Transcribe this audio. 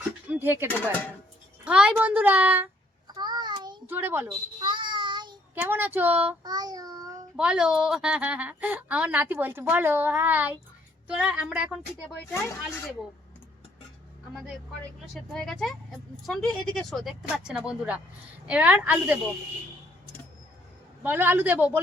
ঢেকে দেবো এখন। হাই বন্ধুরা, জোরে বলো, কেমন আছো বলো। আমার নাতি বলছে বলো হাই। তোরা আমরা এখন কি দেবো? এটাই আলু দেবো। আমাদের কড়াইগুলো সেদ্ধ হয়ে গেছে। সন্টু এদিকে শো, দেখতে পাচ্ছে না বন্ধুরা। এবার আলু দেবো, বলো আলু দেবো।